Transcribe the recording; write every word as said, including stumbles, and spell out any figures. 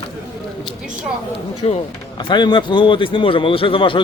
І що? Нічого. А самі ми обслуговуватись не можемо, лише за вашою.